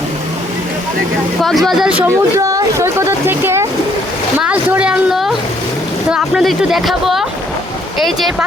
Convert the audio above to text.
কক্সবাজার সমুদ্র সৈকত থেকে মাছ ধরে আনলো, তো আপনাদের একটু দেখাবো। এই যে।